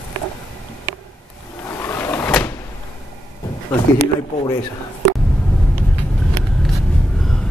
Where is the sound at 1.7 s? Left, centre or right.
Left.